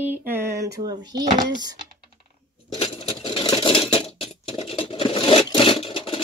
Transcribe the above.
And whoever he is.